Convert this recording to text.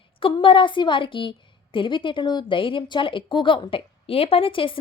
కుంభరాశి వారికి తెలివితేటలు, ధైర్యం చాలా ఎక్కువగా ఉంటాయి. ఏ పని చేసినా.